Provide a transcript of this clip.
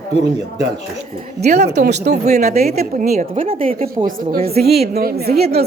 Туру нет. Дальше что? Давайте, Дело в тому, що ви надаєте, ні, ви надаєте послуги згідно.